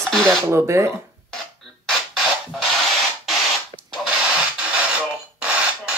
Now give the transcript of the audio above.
Speed up a little bit.